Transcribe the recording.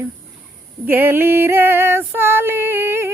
গেলি রে চলি।